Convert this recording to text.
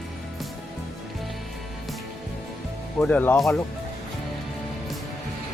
โอ้เดี๋ยวรอก่อนลูก